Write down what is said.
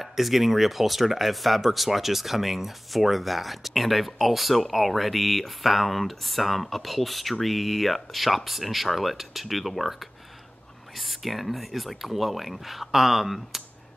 Is getting reupholstered. I have fabric swatches coming for that. And I've also already found some upholstery shops in Charlotte to do the work. My skin is like glowing.